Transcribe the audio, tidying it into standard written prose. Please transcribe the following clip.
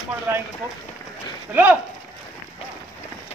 Line रखो। चलो।